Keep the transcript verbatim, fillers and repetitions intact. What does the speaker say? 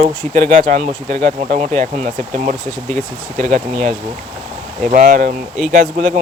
শীতের গাছ আনবো, শীতের গাছ মোটামুটি এখন না, সেপ্টেম্বরের শেষের দিকে শীতের গাছ নিয়ে আসবো। এবার এই গাছগুলোকে।